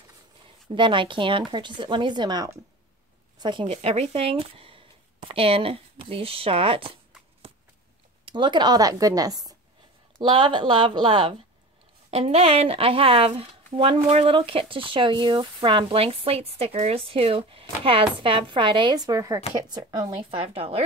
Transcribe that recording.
Then I can purchase it. Let me zoom out so I can get everything in the shot. Look at all that goodness. Love, love, love. And then I have one more little kit to show you from Blank Slate Stickers, who has Fab Fridays, where her kits are only $5.